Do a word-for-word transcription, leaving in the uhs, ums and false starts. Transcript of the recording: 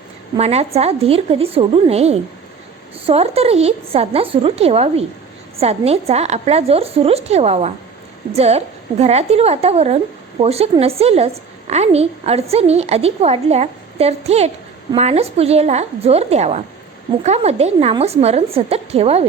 मनाचा धीर कधी सोडू नये. स्वार्थरहित साधना सुरू ठेवावी. साधनेचा आपला जोर सुरूच ठेवावा. जर घरातील वातावरण पोषक नसेलच आणि अडचणी अधिक वाढल्या तर थेट मानसपूजेला जोर द्यावा. मुखामध्ये नामस्मरण सतत ठेवावे.